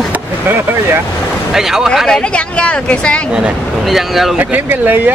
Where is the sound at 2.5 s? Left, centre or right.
Centre.